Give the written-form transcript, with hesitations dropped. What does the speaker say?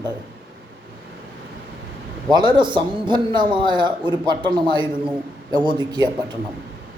വളരെ സമ്പന്നമായ ഒരു പട്ടണമായിരുന്നു ലവോദിക്യ പട്ടണം.